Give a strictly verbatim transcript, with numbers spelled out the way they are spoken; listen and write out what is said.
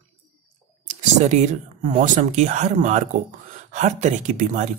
शरीर मौसम की हर मार को, हर तरह की बीमारी।